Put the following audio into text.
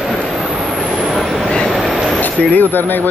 सीढ़ी उतरने के बाद।